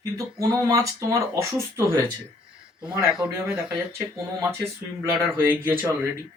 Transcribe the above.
কিন্তু কোনো মাছ তোমার অসুস্থ হয়েছে, তোমার অ্যাকোয়ারিয়ামে দেখা যাচ্ছে কোনো মাছের সুইম ব্লাডার হয়ে গিয়েছে অলরেডি।